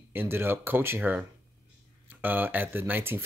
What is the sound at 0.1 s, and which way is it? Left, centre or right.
Speech, right.